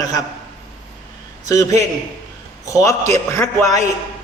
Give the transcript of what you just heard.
นะครับ ชื่อเพลงขอเก็บฮักไว้